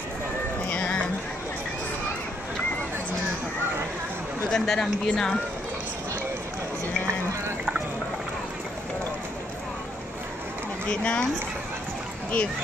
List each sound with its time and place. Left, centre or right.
0.7 s music: left
4.5 s speech: centre
10.9 s speech: left